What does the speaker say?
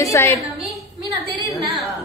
Side. Meena தெரியுமா?